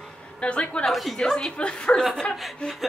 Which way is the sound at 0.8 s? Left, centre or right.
Centre.